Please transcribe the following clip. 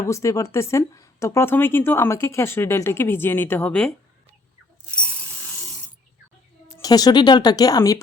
বুঝতে পারতেছেন। তো প্রথমে কিন্তু আমাকে খেসারি ডালটাকে ভিজিয়ে নিতে হবে। খেসারি ডালটাকে আমি